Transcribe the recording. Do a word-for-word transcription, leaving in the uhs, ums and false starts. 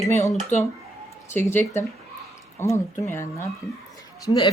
Çekmeyi unuttum. Çekecektim. Ama unuttum yani, ne yapayım. Şimdi.